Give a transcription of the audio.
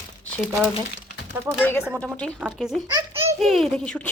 সেই কারণে। তারপর হয়ে গেছে মোটামুটি 8 কেজি। এই দেখি শুটকি।